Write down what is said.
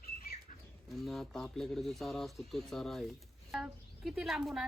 आणि आता आपल्याकडे जो चारा असतो तोच चारा आहे. किती लांबून?